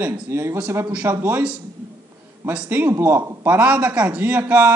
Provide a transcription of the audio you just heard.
E aí você vai puxar dois, mas tem um bloco. Parada cardíaca.